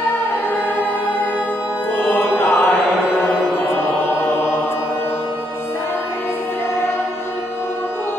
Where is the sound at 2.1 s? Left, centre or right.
Left.